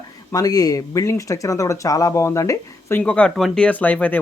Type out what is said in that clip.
మనకి building structure అంతా కూడా చాలా బాగుందండి. సో ఇంకొక 20 ఇయర్స్ లైఫ్ అయితే.